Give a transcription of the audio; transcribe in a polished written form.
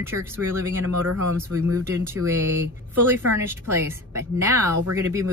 Because we were living in a motorhome, so we moved into a fully furnished place. But now we're going to be